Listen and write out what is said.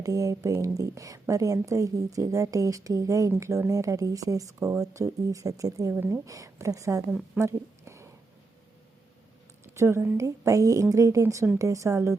Ready అయిపోయింది. మరి ఎంతో ఈజీగా టేస్టీగా ఇంట్లోనే రెడీ చేసుకోవచ్చు ఈ సత్యదేవుని ప్రసాదం. మరి చూడండి, పై ఇంగ్రీడియంట్స్ ఉంటే చాలు.